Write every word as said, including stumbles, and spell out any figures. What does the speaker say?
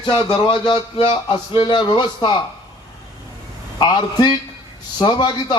दरवाजातल्या असलेल्या व्यवस्था, आर्थिक सहभागिता.